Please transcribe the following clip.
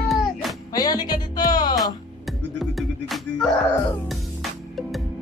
May halika dito.